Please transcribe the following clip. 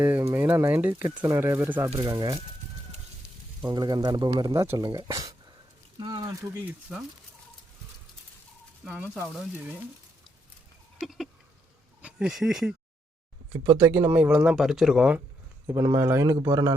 மெயினாக 90 கிட்ஸ் நிறைய பேர் சாப்பிட்ருக்காங்க. உங்களுக்கு அந்த அனுபவம் இருந்தால் சொல்லுங்கள். நான் 2K kids தான், நானும் சாப்பிடவும் செய்வேன். இப்போதைக்கு நம்ம இவ்வளோ தான் பறிச்சிருக்கோம். இப்போ நம்ம லைனுக்கு போகிறனால.